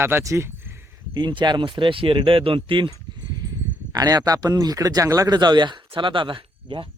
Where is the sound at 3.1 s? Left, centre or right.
Right.